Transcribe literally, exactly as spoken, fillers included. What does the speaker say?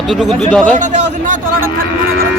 কতটুকু দুধ হবে? না, তলাটা খালি মনে করেন।